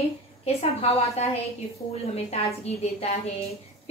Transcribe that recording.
कैसा भाव आता है कि फूल हमें ताजगी देता है।